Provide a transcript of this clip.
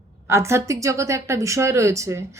আধ্যাত্মিক জগতে একটা বিষয় রয়েছে।